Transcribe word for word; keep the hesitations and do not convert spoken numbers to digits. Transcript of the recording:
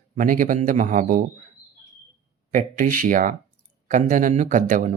ಮನೆಗೆ ಬಂದ ಮಹಾಬು ಪೆಟ್ರೀಷಿಯಾ ಕಂದನನ್ನು ಕದ್ದವನು.